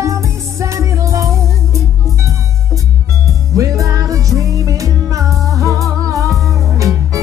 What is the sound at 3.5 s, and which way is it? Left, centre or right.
Music, right.